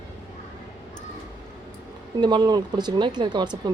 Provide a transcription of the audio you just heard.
இந்த மாடல் உங்களுக்கு பிடிச்சிருக்குன்னா கீழே இருக்க வாட்ஸ்அப்.